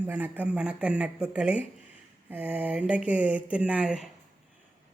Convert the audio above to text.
வணக்கம் வணக்கம் நட்புகளே. இன்றைக்கு இத்தனை நாள்.